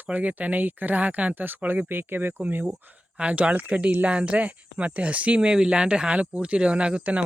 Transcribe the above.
ಹಸುಗಳಿಗೆ ತೆನೆ ಈ ಕರು ಹಾಕೋಂಥ ಹಸುಗಳಿಗೆ ಬೇಕೇ ಬೇಕು ಮೇವು. ಆ ಜೋಳದ ಕಡ್ಡಿ ಇಲ್ಲ ಅಂದರೆ ಮತ್ತು ಹಸಿ ಮೇವು ಇಲ್ಲ ಅಂದರೆ ಹಾಲು ಪೂರ್ತಿ ಡೌನ್ ಆಗುತ್ತೆ. ನಾವು.